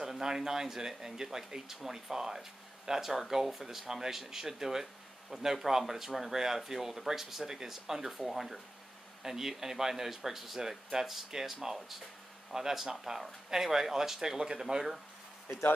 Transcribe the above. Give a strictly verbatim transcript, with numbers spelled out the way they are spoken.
Set of ninety-nines in it and get like eight twenty-five. That's our goal for this combination. It should do it with no problem, but it's running right out of fuel. The brake specific is under four hundred. And you, anybody knows brake specific, that's gas mileage. Uh, that's not power. Anyway, I'll let you take a look at the motor. It does.